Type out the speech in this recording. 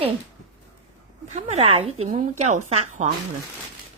ธรรมดาอยู่ติมึงเจ้าซักของพุ่นน่ะ